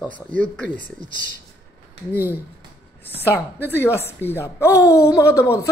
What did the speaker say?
そうそう、ゆっくりですよ。1、2、3。で、次はスピードアップ。おー、うまかった、うまかった。